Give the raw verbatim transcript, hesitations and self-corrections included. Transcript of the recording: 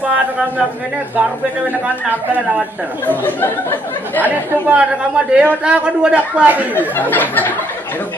උපාසකම්මක් වෙන්නේ ගර්භයට වෙනකන් අග්ගල නවත්තනවා. අනිත් උපාසකම්ම දේවතා කඩුව දක්වා කිව්වේ.